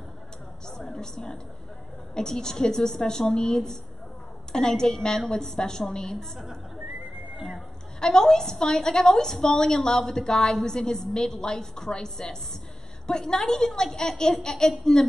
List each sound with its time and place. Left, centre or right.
0.7 s a woman's voice: centre
8.0 s a woman's voice: centre